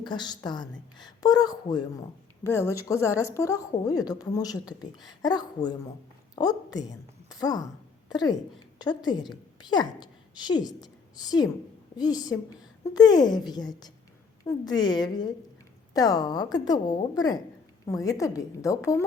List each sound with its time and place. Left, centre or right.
0.0 s a woman's voice: centre